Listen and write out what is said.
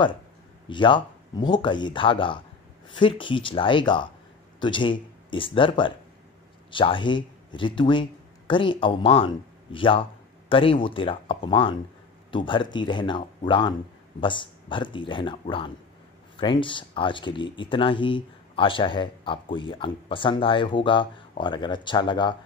पर, या मोह का ये धागा फिर खींच लाएगा तुझे इस दर पर। चाहे ऋतुएं करें अवमान या करें वो तेरा अपमान, तू भरती रहना उड़ान, बस भरती रहना उड़ान। फ्रेंड्स, आज के लिए इतना ही। आशा है आपको ये अंक पसंद आए होगा और अगर अच्छा लगा।